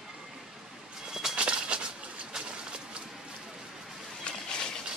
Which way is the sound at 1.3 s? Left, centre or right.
Right.